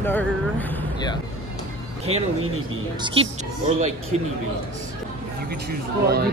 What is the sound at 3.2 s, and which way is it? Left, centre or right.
Speech, centre.